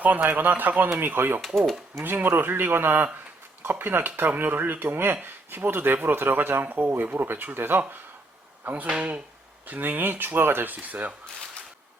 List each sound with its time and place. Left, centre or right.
0.0 s speech: right
1.4 s speech: centre
2.0 s speech: right
8.6 s speech: right